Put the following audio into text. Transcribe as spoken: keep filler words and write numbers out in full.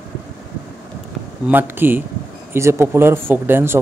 Matki is a popular folk dance of.